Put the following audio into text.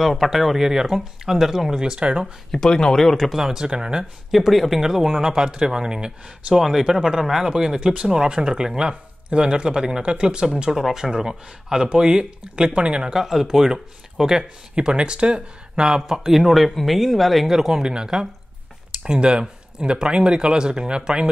ஒரு பட்டையாக ஒரு ஏரியா இருக்கும், அந்த இடத்துல உங்களுக்கு லிஸ்ட் ஆகிடும். இப்போதைக்கு நான் ஒரே ஒரு கிளிப் தான் வச்சிருக்கேன் நான். எப்படி அப்படிங்கிறத ஒன்று ஒன்றா பார்த்துட்டே வாங்க நீங்கள். ஸோ அந்த இப்போ என்ன பண்ணுற, மேலே போய் அந்த கிளிப்ஸ்னு ஒரு ஆப்ஷன் இருக்கு இல்லைங்களா, இது அந்த இடத்துல பார்த்தீங்கன்னாக்கா கிளிப்ஸ் அப்படின்னு சொல்லிட்டு ஒரு ஆப்ஷன் இருக்கும். அதை போய் கிளிக் பண்ணிங்கனாக்கா அது போயிடும். ஓகே, இப்போ நெக்ஸ்ட்டு நான் என்னுடைய மெயின் வேலை எங்கே இருக்கும் அப்படின்னாக்கா இந்த ப்ரைமரி கலர்ஸ் இருக்கு இல்லைங்களா, ப்ரைமரி.